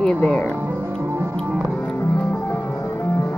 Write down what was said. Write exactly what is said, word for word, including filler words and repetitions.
There.